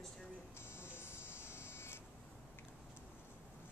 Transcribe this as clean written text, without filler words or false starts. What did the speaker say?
Township.